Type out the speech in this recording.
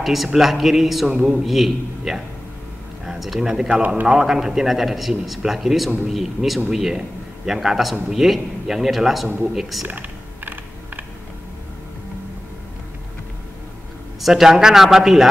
Di sebelah kiri sumbu Y ya. Nah, jadi nanti kalau 0 kan berarti nanti ada di sini, sebelah kiri sumbu Y. Ini sumbu Y ya. Yang ke atas sumbu Y, yang ini adalah sumbu X ya. Sedangkan apabila